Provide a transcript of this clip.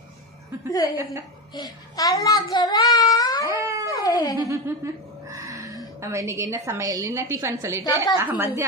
நம்ம இன்னைக்கு என்ன சமையல், என்ன டிஃபன் சொல்லிட்டு மத்திய.